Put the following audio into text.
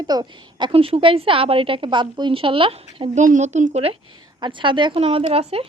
তো এখন শুকাইছে, আবার এটাকে বাঁধবো ইনশাল্লাহ একদম নতুন করে। আর ছাদে এখন আমাদের আছে।